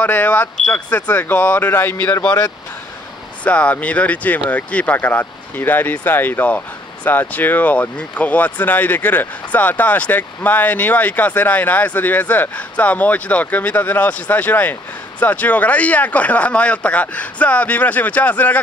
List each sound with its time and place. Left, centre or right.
0.0 s speech: left
3.4 s speech: centre